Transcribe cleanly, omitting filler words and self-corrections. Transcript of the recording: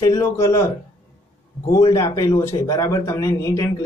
છેલ્લો colour gold આપેલો છે, બરાબર? તમને નીટ એન્ડ